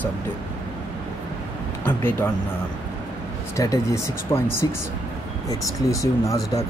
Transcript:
Update on strategy 6.6 exclusive Nasdaq.